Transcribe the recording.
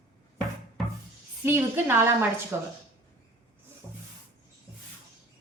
ஸ்லீவுக்கு நாலாக மடிச்சுக்கோங்க.